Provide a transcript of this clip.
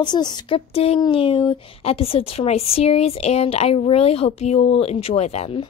Also scripting new episodes for my series, and I really hope you'll enjoy them.